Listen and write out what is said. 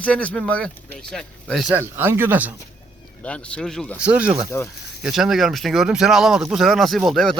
Senin ismin bakayım? Veysel. Veysel. Hangi köydensin? Ben Sığırcıl'dan. Sığırcı'dan. Tabii. Geçen de gelmiştin, gördüm seni, alamadık. Bu sefer nasip oldu. Evet.